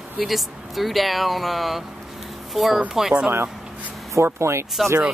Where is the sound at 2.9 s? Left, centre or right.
Centre.